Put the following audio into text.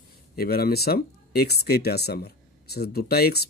এইবাৰ আমি চাম এক্স কেইটা আছে আমাৰ। দুটা এক্স।